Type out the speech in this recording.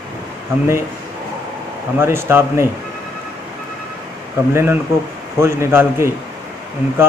हमने हमारे स्टाफ ने कंप्लेनेंट को खोज निकाल के उनका।